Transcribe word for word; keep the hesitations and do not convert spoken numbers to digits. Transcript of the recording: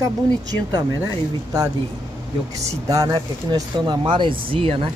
Fica bonitinho também, né? Evitar de, de oxidar, né? Porque aqui nós estamos na maresia, né?